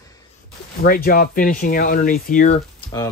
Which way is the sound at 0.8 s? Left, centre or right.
Left.